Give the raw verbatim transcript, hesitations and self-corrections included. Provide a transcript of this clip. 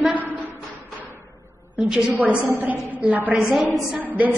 Ma Gesù vuole sempre la presenza del